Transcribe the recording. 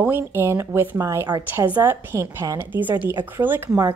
Going in with my Arteza paint pen. These are the acrylic markers.